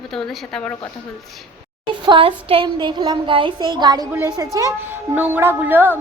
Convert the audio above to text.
তোমাদের সাথে আবারও কথা বলছি। ফার্স্ট টাইম দেখলাম গাইস এই গাড়িগুলো এসেছে নোংরাগুলো।